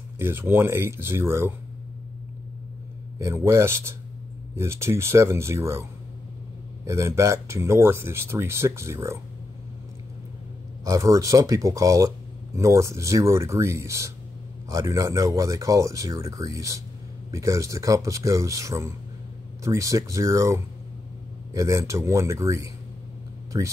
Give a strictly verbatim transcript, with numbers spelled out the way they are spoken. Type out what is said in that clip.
Is one eight zero, and west is two seven zero, and then back to north is three six zero. I've heard some people call it north zero degrees. I do not know why they call it zero degrees, because the compass goes from three six zero and then to one degree. three.